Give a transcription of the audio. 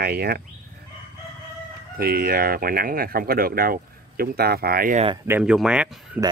Này á thì ngoài nắng không có được đâu, chúng ta phải đem vô mát.